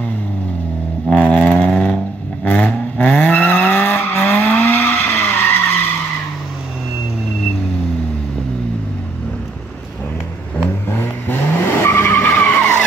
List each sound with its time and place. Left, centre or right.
1.1 s vehicle: left
10.9 s vehicle: left
12.2 s vehicle: left